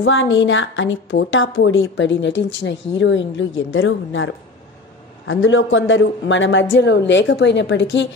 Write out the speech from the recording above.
నువ్వా నేనా అని పోటాపోటీ పడి నటించిన హీరోయిన్లు ఎందరో ఉన్నారు. అందులో కొందరు మన మధ్యలో లేకపోయినప్పటికీ.